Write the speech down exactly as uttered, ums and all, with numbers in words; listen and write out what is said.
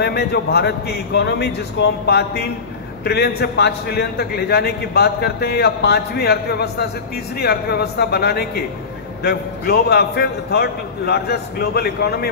में जो भारत की इकोनॉमी, जिसको हम पाँच तीन ट्रिलियन से पाँच ट्रिलियन तक ले जाने की बात करते हैं, या पांचवी अर्थव्यवस्था से तीसरी अर्थव्यवस्था बनाने की, the globe fifth third largest global economy.